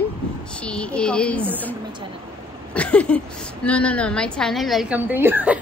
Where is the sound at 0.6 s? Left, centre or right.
Centre.